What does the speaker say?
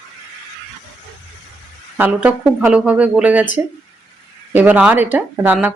আলুটা খুব ভালোভাবে গলে গেছে। এবার আর এটা রান্না।